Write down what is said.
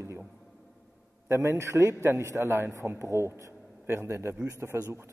Der Mensch lebt ja nicht allein vom Brot, während er in der Wüste versucht.